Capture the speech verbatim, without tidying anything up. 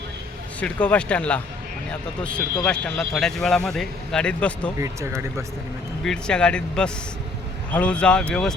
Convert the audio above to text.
सिडको बस स्टँडला आणि आता तो सिडको बस स्टँडला थोड्याच वेळामध्ये गाडीत बसतो. बीडच्या गाडी बसताना. बीडच्या गाडीत बस, हळू जा, व्यवस्थित.